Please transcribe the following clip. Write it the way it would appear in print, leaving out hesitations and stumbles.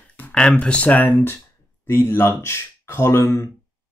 ampersand the lunch column.